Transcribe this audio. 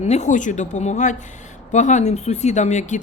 Не хочу допомагати поганим сусідам, які.